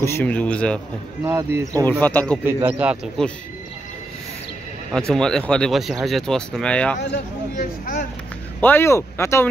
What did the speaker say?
كلشي مدوزه. ناضي. وبال photocopie la carte وكلشي. أنتم الاخوة اللي بغى شي حاجة تواصل معايا. وأيوب نعطيهم.